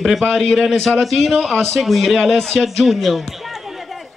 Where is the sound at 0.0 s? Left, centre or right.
Centre.